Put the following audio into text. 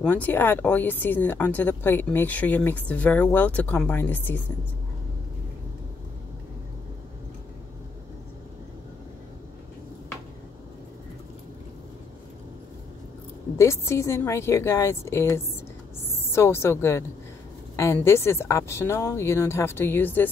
Once you add all your seasoning onto the plate, make sure you mix very well to combine the seasonings. This season right here, guys, is so, so good. And this is optional. You don't have to use this.